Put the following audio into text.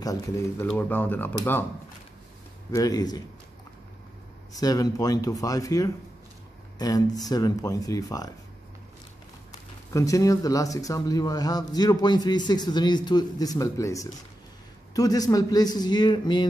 Calculate the lower bound and upper bound. Very easy. 7.25 here and 7.35. Continue the last example here. I have 0.36 to the nearest two decimal places. Two decimal places here means